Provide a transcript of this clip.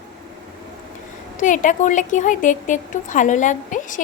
তো এটা করলে কি হয়, দেখতে একটু ভালো লাগবে।